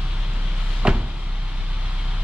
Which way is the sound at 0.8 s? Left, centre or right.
Right.